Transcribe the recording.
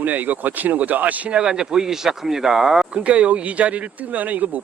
이거 거치는 거죠. 아, 시내가 이제 보이기 시작합니다. 그러니까 여기 이 자리를 뜨면은 이걸 못